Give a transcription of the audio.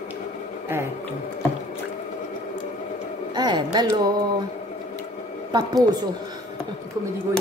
Ecco, è bello papposo, come dico io.